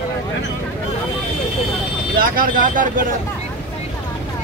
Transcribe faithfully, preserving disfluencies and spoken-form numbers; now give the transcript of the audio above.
ఆకారు ఆకారు.